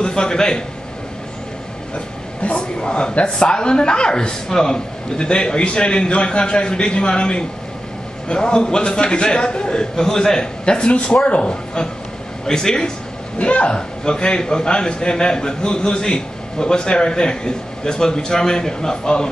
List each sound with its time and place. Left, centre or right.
0.0 s a man's voice: centre
2.4 s a man's voice: left
13.4 s speech: left
13.7 s a man's voice: centre